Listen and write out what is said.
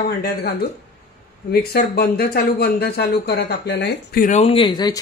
भांड्यात घालून मिक्सर बंद चालू बंद चालू करत आपल्याला हे फिरवून घ्यायचं आहे.